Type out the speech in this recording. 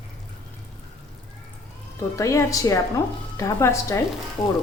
તો તૈયાર છે આપણો ઢાબા સ્ટાઇલ ઓળો.